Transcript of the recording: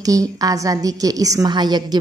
की आज़ादी के इस महायज्ञ।